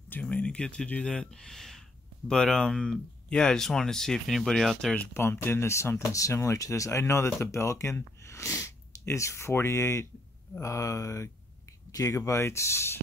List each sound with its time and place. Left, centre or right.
0.1 s speech: left; by 4.9 s centre
5.1 s speech: left
10.6 s speech: left
11.9 s speech: left